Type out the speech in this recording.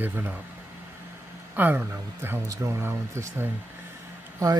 Given up. I don't know what the hell is going on with this thing. I